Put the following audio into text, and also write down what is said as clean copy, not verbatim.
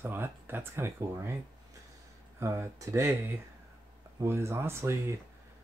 So that's kind of cool, right? Today was honestly